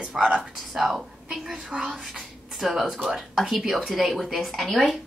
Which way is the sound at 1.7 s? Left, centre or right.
Right.